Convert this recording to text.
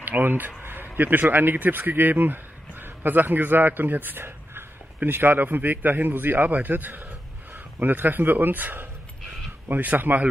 Und die hat mir schon einige Tipps gegeben, ein paar Sachen gesagt und jetzt bin ich gerade auf dem Weg dahin, wo sie arbeitet. Und da treffen wir uns und ich sag mal Hallo.